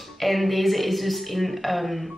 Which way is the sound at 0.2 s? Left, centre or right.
Centre.